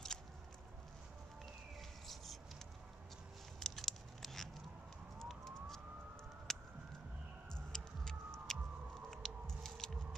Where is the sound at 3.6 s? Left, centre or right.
Centre.